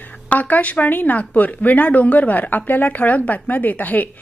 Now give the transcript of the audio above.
आकाशवाणी नागपूर, वीणा डोंगरवार आपल्याला ठळक बातम्या देत आहे.